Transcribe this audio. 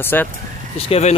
Certo? Se inscreva aí no